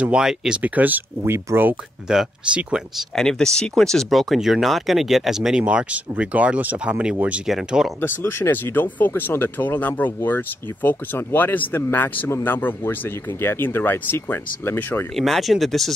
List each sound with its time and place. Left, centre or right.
0.0 s speech: centre
0.6 s speech: right
2.0 s speech: centre
3.2 s speech: centre
7.4 s speech: centre
8.0 s speech: left
15.1 s speech: centre